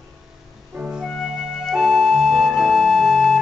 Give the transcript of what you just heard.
(no speech)